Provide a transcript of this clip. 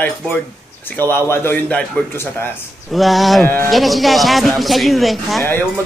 Dartboard. Kasi kawawa daw yung dartboard ko sa taas. Wow! Yan ang sinasabi ko sa iyo eh, ha? Kaya ayaw.